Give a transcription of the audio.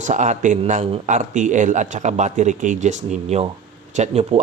Sa atin ng RTL at saka battery cages ninyo. Chat nyo po.